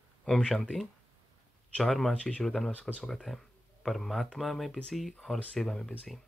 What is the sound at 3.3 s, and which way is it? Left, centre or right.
Speech, centre.